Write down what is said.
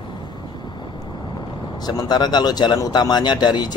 Sementara kalau jalan utamanya dari